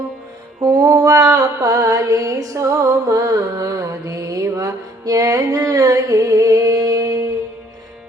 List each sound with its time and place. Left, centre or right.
0.6 s mantra: right